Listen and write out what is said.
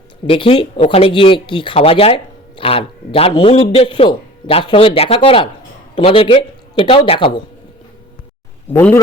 দেখি ওখানে গিয়ে কি খাওয়া যায়, আর যার মূল উদ্দেশ্য যার সঙ্গে দেখা করার, তোমাদেরকে সেটাও দেখাবো। বন্ধুরা।